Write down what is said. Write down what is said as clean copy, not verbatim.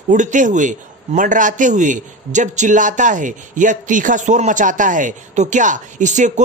उड़ते हुए, मंडराते हुए जब चिल्लाता है या तीखा शोर मचाता है तो क्या इससे